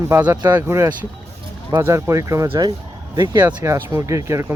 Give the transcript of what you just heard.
বাজারটা ঘুরে আসি, বাজার পরিক্রমা যাই, দেখি আজকে হাঁস মুরগির কীরকম।